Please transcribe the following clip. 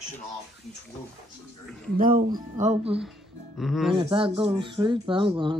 Door open. And if I go to sleep, I'm going.